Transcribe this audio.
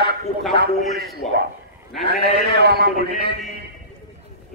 Kutambulishwa, na naelewa mambo ni mengi.